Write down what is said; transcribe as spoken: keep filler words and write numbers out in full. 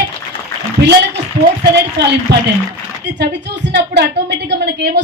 పిల్లలకు స్పోర్ట్స్ అనేది చాలా ఇంపార్టెంట్. ఇది చవి చూసినప్పుడు ఆటోమేటిక్గా మనకి ఏమో.